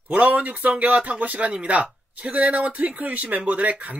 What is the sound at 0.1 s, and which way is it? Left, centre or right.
Speech, right.